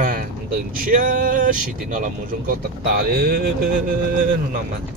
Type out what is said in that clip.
Ntws ntshiab si tim no los mus zoo nkauj tas tas li. Hnub no mas.